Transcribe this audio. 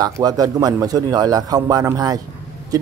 Qua kênh của mình, mình số điện thoại là 0352.